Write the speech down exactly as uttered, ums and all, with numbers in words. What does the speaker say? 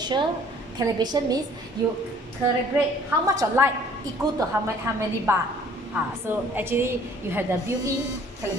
Calibration means you calibrate how much of light equal to how many, how many bar. Ah, so actually you have the built-in calibration.